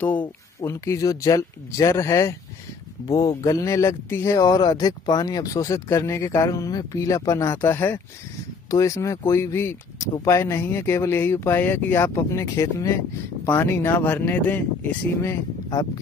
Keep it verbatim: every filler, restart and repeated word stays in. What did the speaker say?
तो उनकी जो जल जड़ है वो गलने लगती है और अधिक पानी अवशोषित करने के कारण उनमें पीलापन आता है। तो इसमें कोई भी उपाय नहीं है, केवल यही उपाय है कि आप अपने खेत में पानी ना भरने दें। इसी में आपकी।